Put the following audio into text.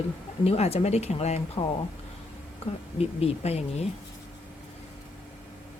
นิ้วอาจจะไม่ได้แข็งแรงพอ ก็บีบๆไปอย่างนี้